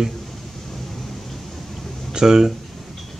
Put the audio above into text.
2.